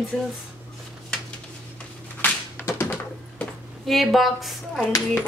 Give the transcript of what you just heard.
ये box I don't know ये।